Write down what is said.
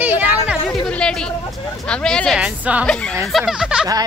यहाँ आउन, beautiful lady हाम्रो Alex. Handsome, handsome.